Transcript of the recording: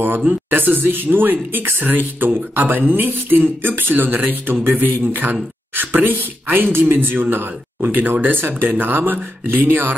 Worden, dass es sich nur in x-Richtung, aber nicht in y-Richtung bewegen kann, sprich eindimensional. Und genau deshalb der Name linearer.